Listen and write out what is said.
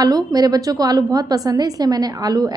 आलू, मेरे बच्चों को आलू बहुत पसंद है, इसलिए मैंने आलू।